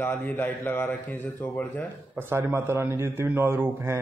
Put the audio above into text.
लाल ये लाइट लगा रखी है, इसे सो बढ़ जाए। और सारी माता रानी के जितने भी 9 रूप हैं।